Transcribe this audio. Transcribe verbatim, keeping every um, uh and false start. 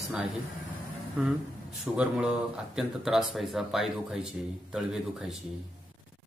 आहे. शुगरमुळं अत्यंत त्रास व्हायचा, पाय दुखायचे, तळवे दुखायचे.